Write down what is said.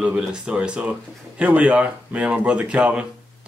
Little bit of the story. So here we are, me and my brother Calvin.